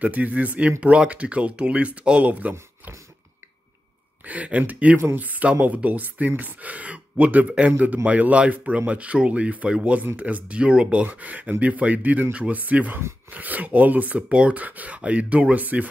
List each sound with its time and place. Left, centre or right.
0.0 s speech: right
4.2 s speech: right